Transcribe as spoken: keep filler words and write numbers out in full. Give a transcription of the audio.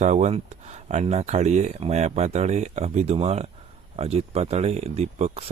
Sawant, Anna खाडिये, Maya Patale, Abhi Dhumal, Ajit Patale, Deepak.